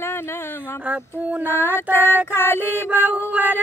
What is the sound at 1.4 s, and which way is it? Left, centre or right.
Female singing, left.